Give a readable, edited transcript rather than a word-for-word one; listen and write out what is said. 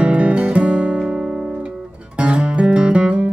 (no speech)